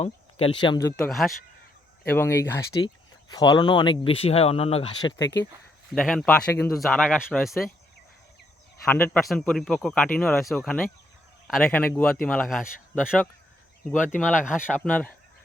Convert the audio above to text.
ক্যালসিয়ামযুক্ত ঘাস এবং এই ঘাসটি ফলনও অনেক বেশি হয় অন্যান্য ঘাসের থেকে। দেখেন পাশে কিন্তু জারা ঘাস রয়েছে, 100% পরিপক্ক কাটিংও রয়েছে ওখানে। আর এখানে গুয়াতেমালা ঘাস। দর্শক, গুয়াতেমালা ঘাস আপনার